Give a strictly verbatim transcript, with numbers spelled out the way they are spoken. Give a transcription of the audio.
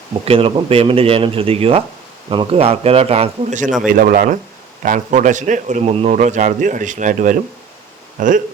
Book ചെയ്യുന്നതിനൊപ്പം payment ചെയ്യാനും ശ്രദ്ധിക്കുക. നമുക്ക് ആൾ കേരള ട്രാൻസ്പോർട്ടേഷൻ അവൈലബിൾ ആണ്. ട്രാൻസ്പോർട്ടേഷന് ഒരു മുന്നൂറ് രൂപ ചാർജ് അഡീഷണൽ ആയിട്ട് വരും. അത്.